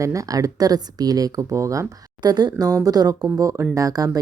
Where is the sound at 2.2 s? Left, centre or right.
Right.